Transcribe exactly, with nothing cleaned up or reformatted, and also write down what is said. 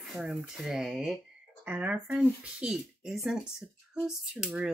Room today, and our friend Pete isn't supposed to really.